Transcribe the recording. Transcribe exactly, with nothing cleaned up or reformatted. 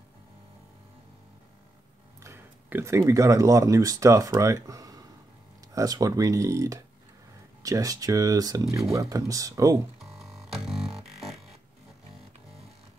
Good thing we got a lot of new stuff, right? That's what we need. Gestures and new weapons. Oh.